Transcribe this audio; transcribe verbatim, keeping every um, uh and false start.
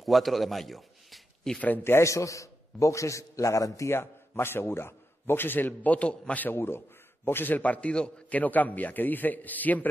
cuatro de mayo. Y frente a esos, Vox es la garantía más segura. Vox es el voto más seguro. Vox es el partido que no cambia, que dice siempre.